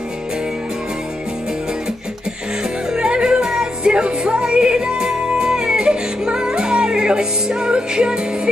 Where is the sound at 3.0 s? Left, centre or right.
Centre.